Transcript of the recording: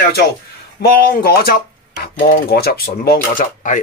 又做芒果汁，芒果汁純芒果汁，係。